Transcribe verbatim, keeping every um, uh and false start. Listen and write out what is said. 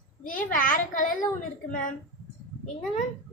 இதே வேற கலர்ல ஒன்று இருக்கு மேம். எங்க மேம்?